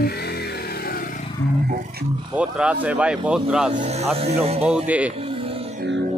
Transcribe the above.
बहुत रश है भाई, बहुत रश, आदमी लोग बहुत है।